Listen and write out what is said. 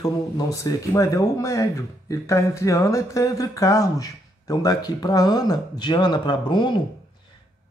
Eu não sei aqui, mas é o médio. Ele está entre Ana e está entre Carlos. Então daqui para Ana, de Ana para Bruno,